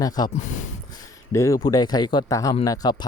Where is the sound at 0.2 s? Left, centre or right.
Centre.